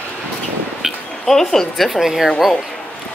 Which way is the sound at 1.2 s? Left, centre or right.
Centre.